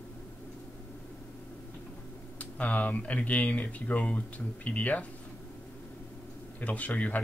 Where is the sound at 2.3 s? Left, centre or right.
Left.